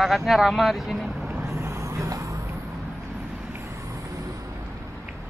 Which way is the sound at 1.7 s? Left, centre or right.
Right.